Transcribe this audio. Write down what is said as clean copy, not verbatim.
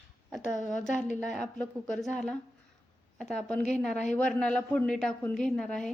आता झालेला आहे आपलं कुकर झाला. आता आपण घेणार आहे वरणाला फोडणी टाकून घेणार आहे.